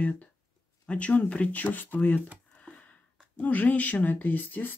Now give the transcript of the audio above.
А что он предчувствует? Ну, женщина, это естественно.